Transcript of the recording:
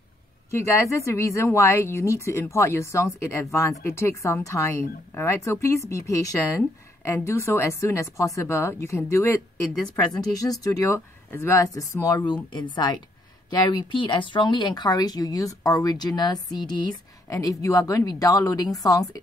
Okay guys, that's the reason why you need to import your songs in advance. It takes some time, alright? So please be patient and do so as soon as possible. You can do it in this presentation studio as well as the small room inside. Okay, I repeat, I strongly encourage you use original CDs, and if you are going to be downloading songs